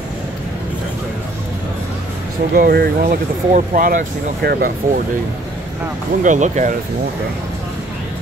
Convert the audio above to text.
So we'll go over here. You want to look at the Ford products? You don't care about Ford, do you? No. We can go look at it if you want to.